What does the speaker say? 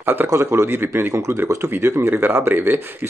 Altra cosa che volevo dirvi prima di concludere questo video è che mi arriverà a breve il